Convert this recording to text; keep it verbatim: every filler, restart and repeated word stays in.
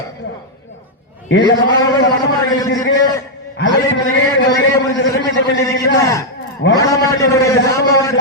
இந்த மாணவர்கள் வடமாடு நிகழ்ச்சிக்கு அழைப்பு வருகை சிறப்பித்துக் கொண்டிருக்கின்ற வடமாட்டினுடைய ஜாம்பவான்.